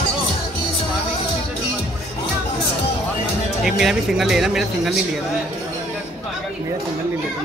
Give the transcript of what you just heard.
एक मेरा भी सिंगल लेना, मेरा सिंगल नहीं लिया तुमने, मेरा सिंगल नहीं लिया।